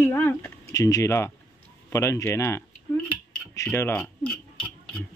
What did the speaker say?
Chính chỉ là bỏ đơn chế nè, chỉ đâu là.